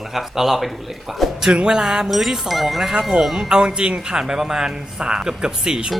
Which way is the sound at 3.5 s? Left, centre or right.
Right.